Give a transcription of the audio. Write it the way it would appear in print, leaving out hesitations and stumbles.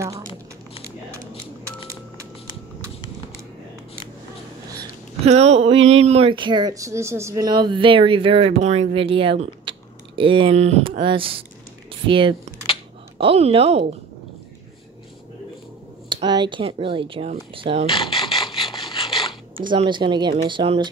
Die. No, we need more carrots. This has been a very, very boring video. In last few. Oh no! I can't really jump, so the zombie's gonna get me, so I'm just